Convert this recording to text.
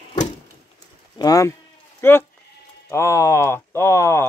Go. To, to.